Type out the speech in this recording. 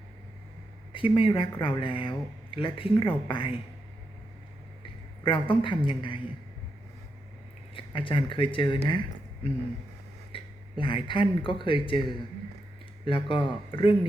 ที่ไม่รักเราแล้วและทิ้งเราไป เราต้องทำยังไง อาจารย์เคยเจอนะ หลายท่านก็เคยเจอ แล้วก็เรื่อง